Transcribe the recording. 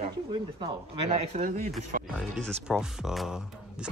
Did you going just now? When I accidentally destroyed. This is Prof. This